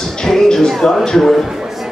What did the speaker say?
Changes done to it.